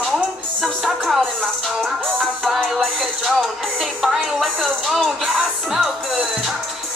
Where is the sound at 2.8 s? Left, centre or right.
Centre.